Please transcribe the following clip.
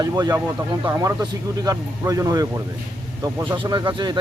আসবো যাবো, তখন তো আমারও তো সিকিউরিটি গার্ড প্রয়োজন হয়ে পড়বে। তো প্রশাসনের কাছে এটা।